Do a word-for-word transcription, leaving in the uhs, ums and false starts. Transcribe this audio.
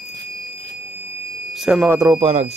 So mga tropa, nag